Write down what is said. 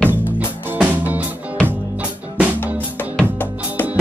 (no speech)